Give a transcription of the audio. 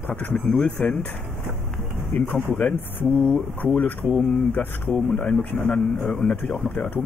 Praktisch mit 0 Cent in Konkurrenz zu Kohlestrom, Gasstrom und allen möglichen anderen und natürlich auch noch der Atom.